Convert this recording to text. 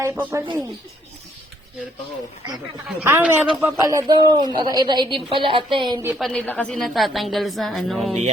Ay pa pala eh. Meron pa ho. Ah, meron pa pala doon. Aray-aray din pala ate. Hindi pa nila kasi natatanggal sa ano.